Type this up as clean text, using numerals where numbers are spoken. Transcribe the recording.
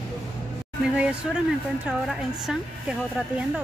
Mis bellezuras, me encuentro ahora en San, que es otra tienda.